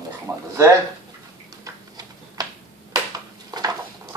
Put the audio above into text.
הנחמד הזה.